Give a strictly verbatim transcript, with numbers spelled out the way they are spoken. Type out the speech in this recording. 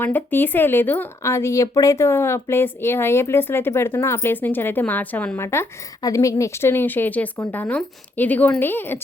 అంటే తీసేయలేదు, అది ఎప్పుడైతే ప్లేస్ ఏ ప్లేస్లో అయితే పెడుతున్నా ఆ ప్లేస్ నుంచి అయితే మార్చామన్నమాట. అది మీకు నెక్స్ట్ నేను షేర్ చేసుకుంటాను. ఇదిగోండి.